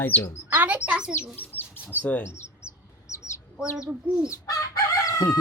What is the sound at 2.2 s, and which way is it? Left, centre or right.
Bird, left.